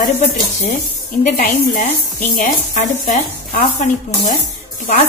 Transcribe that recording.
வறுபட்டுருச்சு. இந்த டைம்ல நீங்க அடுப்பை ஆஃப் பண்ணிக்கோங்க.